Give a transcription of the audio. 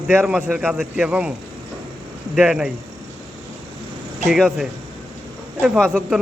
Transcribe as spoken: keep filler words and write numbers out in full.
দেড় মাসের কাজের টিয়া পামু, দেয় নাই। ঠিক আছে, এই পাঁচ ওয়াক্ত।